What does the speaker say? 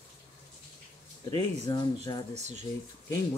3 anos já desse jeito. Quem